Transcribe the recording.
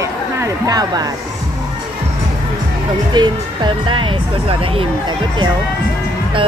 59 บาท ขนมจีนเติมได้จนกว่าจะอิ่ม แต่ก๋วยเตี๋ยวเติ